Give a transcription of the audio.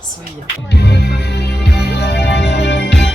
Свої.